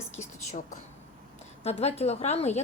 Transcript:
З кісточок. На 2 кг я.